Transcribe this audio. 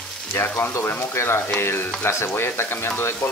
Ya cuando vemos que la cebolla está cambiando de color,